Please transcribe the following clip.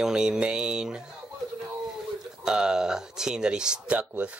Only main team that he stuck with.